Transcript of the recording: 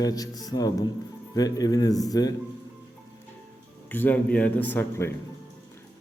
Çıktısını alın ve evinizde güzel bir yerde saklayın.